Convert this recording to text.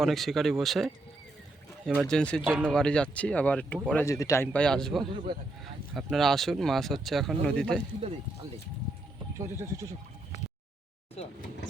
অনেক শিকারি বসে। এমার্জেন্সির জন্য বাড়ি যাচ্ছি, আবার একটু পরে যদি টাইম পাই আসবো। আপনারা আসুন, মাছ হচ্ছে এখন নদীতে।